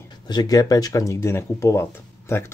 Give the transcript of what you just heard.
Takže GPčka nikdy nekupovat. Tak.